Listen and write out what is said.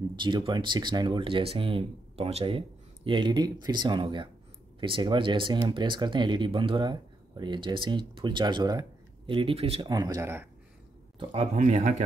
0.69 volt जैसे ही पहुंचा ये LED फिर से ऑन हो गया। फिर से एक बार जैसे ही हम प्रेस करते हैं LED बंद हो रहा है और ये जैसे ही फुल चार्ज हो रहा है LED फिर से ऑन हो जा रहा है। तो अब हम यहाँ क्या